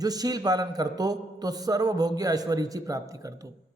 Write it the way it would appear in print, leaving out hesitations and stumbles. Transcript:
जो शील पालन करतो तो सर्व भोग्य ऐश्वर्याची प्राप्ती करतो.